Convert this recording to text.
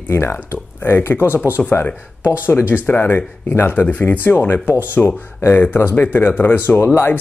In alto. Che cosa posso fare? Posso registrare in alta definizione, posso trasmettere attraverso live.